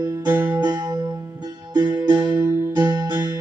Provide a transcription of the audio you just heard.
(no speech)